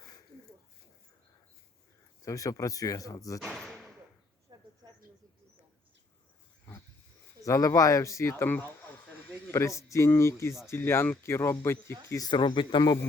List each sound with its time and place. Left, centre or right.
2.2 s speech: left
3.5 s slam: centre
4.5 s a sound: right
7.4 s speech: left
12.1 s speech: left
12.4 s speech: left